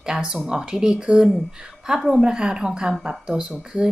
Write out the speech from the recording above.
การส่งออกที่ดีขึ้น ภาพรวมราคาทองคำปรับตัวสูงขึ้น